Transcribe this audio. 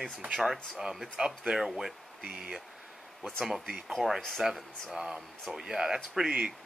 Some charts. It's up there with some of the Core i7s. So yeah, that's pretty.